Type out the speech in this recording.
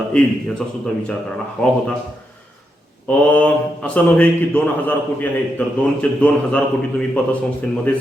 येईल याचा सुद्धा विचार करायला हवा होता. असं नव्हे की 2000 कोटी आहे तर 2चे 2000 कोटी तुम्ही पतसंस्थेमध्येच.